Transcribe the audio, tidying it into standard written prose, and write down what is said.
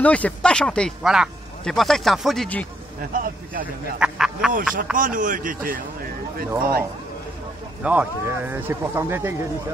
Non, il sait pas chanter, voilà. C'est pour ça que c'est un faux DJ. Ah putain de merde. Non, je chante pas nous, DJ. Hein, Non, non, c'est pour t'embêter que je dis ça.